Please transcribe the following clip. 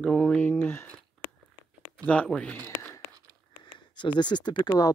Going that way. So this is typical.